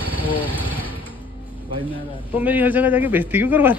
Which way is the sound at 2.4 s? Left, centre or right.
Centre.